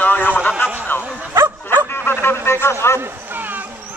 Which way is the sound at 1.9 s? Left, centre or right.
Left.